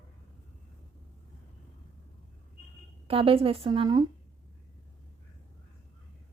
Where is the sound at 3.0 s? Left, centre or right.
Right.